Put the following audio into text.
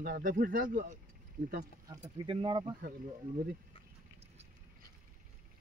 ಅರ್ಧ ಫೀಟ್ ಸಾಕು. ಅರ್ಧ ಫೀಟ್ ನೋಡಪ್ಪ. ಮರಿ.